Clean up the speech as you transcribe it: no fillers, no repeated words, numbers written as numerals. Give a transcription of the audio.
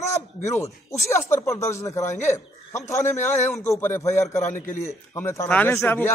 विरोध उसी स्तर पर दर्ज न कराएंगे। हम थाने में आए हैं उनके ऊपर एफआईआर कराने के लिए। हमने थाने से।